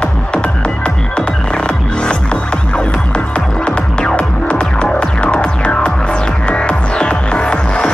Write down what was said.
(no speech)